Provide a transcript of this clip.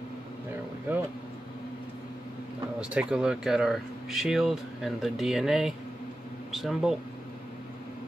There we go. Now let's take a look at our shield and the DNA symbol.